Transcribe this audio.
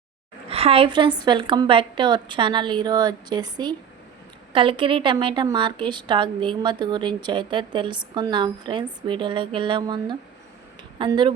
Hi friends, welcome back to our channel. ఈరోజు వచ్చేసి కలికిరి టమాటా market stock దిగుమతి గురించి అయితే తెలుసుకుందాం ఫ్రెండ్స్. వీడియోలోకి వెళ్ళే ముందు అందరూ.